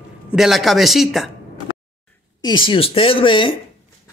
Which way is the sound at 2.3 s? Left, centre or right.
Centre.